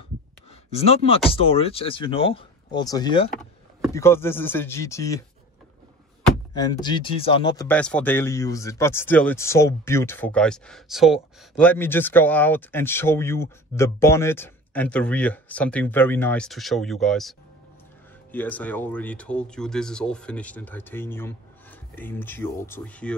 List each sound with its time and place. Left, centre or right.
0.7 s speech: centre
6.5 s speech: centre